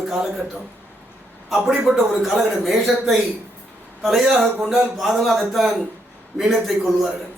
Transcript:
காலகட்டம். அப்படிப்பட்ட ஒரு காலகட்டம். மேஷத்தை தலையாக கொண்டால் பாதமாகத்தான் மீனத்தை கொள்வார்கள்.